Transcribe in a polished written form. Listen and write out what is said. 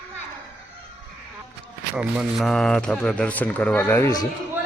અમરનાથ આપણે દર્શન કરવા જ આવી છે.